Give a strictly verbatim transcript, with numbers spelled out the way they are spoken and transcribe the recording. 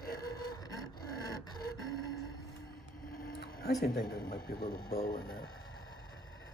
I think there might be a little bow in that.